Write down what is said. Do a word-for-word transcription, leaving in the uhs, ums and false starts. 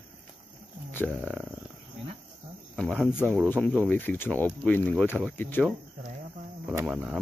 자, 아마 한 쌍으로 섬송어 맥스처럼 업고 있는 걸 잡았겠죠? 보나마나.